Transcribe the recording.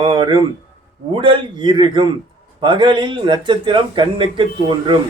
மாறும். உடல் இறுகும். பகலில் நட்சத்திரம் கண்ணுக்கு தோன்றும்.